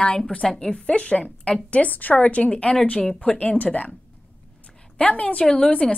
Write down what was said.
9% efficient at discharging the energy put into them. That means you're losing a